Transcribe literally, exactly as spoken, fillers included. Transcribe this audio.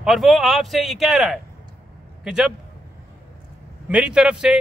और वो आपसे ये कह रहा है कि जब मेरी तरफ से।